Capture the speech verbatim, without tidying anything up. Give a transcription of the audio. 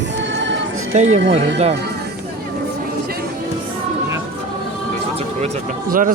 Стає може, так. Да. Зараз.